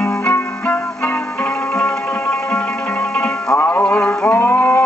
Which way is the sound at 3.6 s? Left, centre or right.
Left.